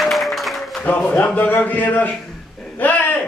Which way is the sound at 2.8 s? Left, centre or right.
Left.